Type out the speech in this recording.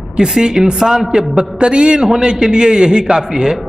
किसी इंसान के बदतरीन होने के लिए यही काफ़ी है।